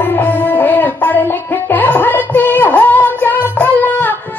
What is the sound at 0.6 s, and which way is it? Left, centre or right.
Music, left.